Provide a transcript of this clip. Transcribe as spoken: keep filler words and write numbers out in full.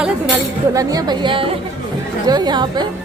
दुल्हनिया भैया है जो यहाँ पे।